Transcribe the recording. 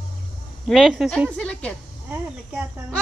Ese sí. Ese sí le queda. Le queda también.